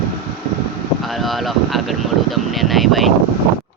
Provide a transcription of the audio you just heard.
હાલો હાલો, આગળ મળું તમને નાઈ બાઈ.